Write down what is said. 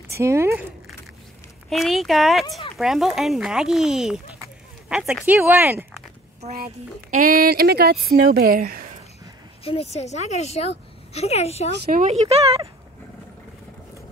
Toon. Haley got Bramble and Maggie. That's a cute one. Braggy. And Emma got Snow Bear. Emma says, I got a show. I got a show. Show what you got.